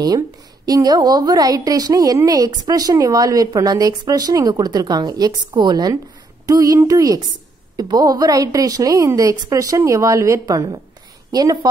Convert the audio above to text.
இங்க ஒவ்வொரு ஐட்ரேஷனும் என்ன எக்ஸ்பிரஷன் எவாலுவேட் பண்ணும், அந்த எக்ஸ்பிரஷன் இங்க கொடுத்துருக்காங்க. X colon 2 into x. இப்போ ஒவ்வொரு ஐட்ரேஷன்லையும் இந்த எக்ஸ்பிரஷன் எவாலுவேட் பண்ணணும். என்ன?